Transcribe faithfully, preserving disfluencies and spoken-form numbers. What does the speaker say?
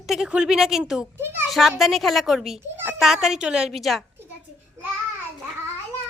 থেকে খুলবি না কিন্তু, সাবধানে খেলা করবি আর তাড়াতাড়ি চলে আসবি, যা। ঠিক আছে। লা লা লা।